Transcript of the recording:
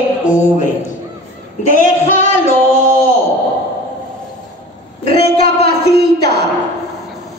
V. Déjalo. Recapacita.